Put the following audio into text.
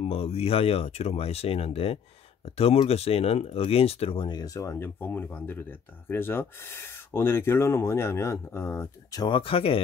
뭐 위하여 주로 많이 쓰이는데 드물게 쓰이는 against로 번역해서 완전 본문이 반대로 됐다. 그래서 오늘의 결론은 뭐냐면 정확하게.